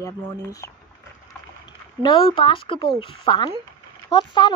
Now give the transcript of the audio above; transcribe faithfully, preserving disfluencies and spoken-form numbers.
We have more news. No basketball fun? What's that?